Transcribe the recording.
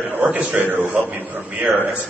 And orchestrator who helped me premiere.